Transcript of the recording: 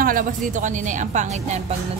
Nakalabas dito kanina, ang pangit niyan pag